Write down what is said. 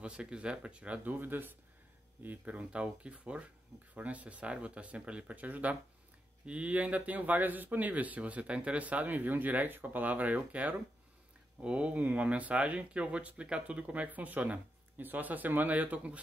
Você quiser, para tirar dúvidas e perguntar o que for necessário, vou estar sempre ali para te ajudar. E ainda tenho vagas disponíveis. Se você está interessado, me envie um direct com a palavra "eu quero" ou uma mensagem que eu vou te explicar tudo como é que funciona. E só essa semana aí eu tô com